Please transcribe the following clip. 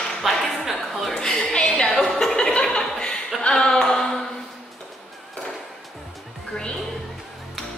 Black isn't a color. I know. Green?